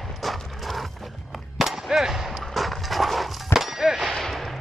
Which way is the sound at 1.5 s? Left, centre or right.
Centre.